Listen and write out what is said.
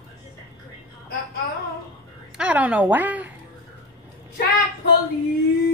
I don't know why. Trap police.